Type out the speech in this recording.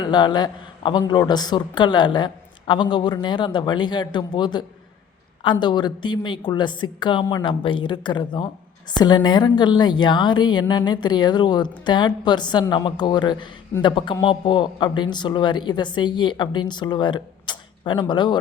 அவங்களோட சொற்களால் அவங்க ஒரு நேரம் அந்த வழிகாட்டும் போது அந்த ஒரு தீமைக்குள்ளே சிக்காமல் நம்ம இருக்கிறதும், சில நேரங்களில் யார் என்னன்னே தெரியாது, ஒரு தேர்ட் பர்சன் நமக்கு ஒரு இந்த பக்கமாக போ அப்படின்னு சொல்லுவார், இதை செய்ய அப்படின்னு சொல்லுவார். இப்போ நம்மள.